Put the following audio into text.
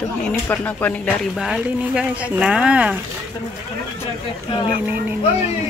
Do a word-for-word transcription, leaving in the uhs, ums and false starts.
Ini pernak-pernik dari Bali nih guys. Nah, ini ini ini ini.